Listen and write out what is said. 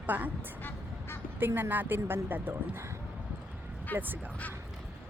But, tingnan natin banda doon. Let's go.